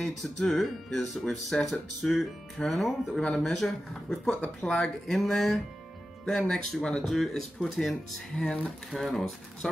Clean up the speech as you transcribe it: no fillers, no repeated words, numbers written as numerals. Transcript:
Need to do is that we've set it to kernel that we want to measure. We've put the plug in there. Then next we want to do is put in 10 kernels. So